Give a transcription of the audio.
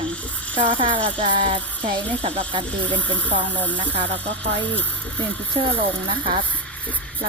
ก็ถ้าเราจะใช้ในสำหรับการตีเป็นฟองนมนะคะ เราก็ค่อยดึง pitcher ลงนะคะ